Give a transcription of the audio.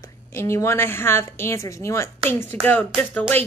And you want to have answers and you want things to go just the way